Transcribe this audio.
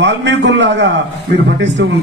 వాల్మీకుల్లాగా మీరు పఠిస్తూ.